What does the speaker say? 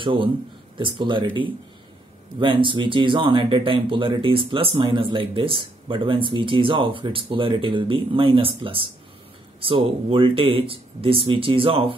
Shown this polarity. When switch is on, at that time polarity is plus minus like this, but when switch is off, its polarity will be minus plus. So voltage, this switch is off.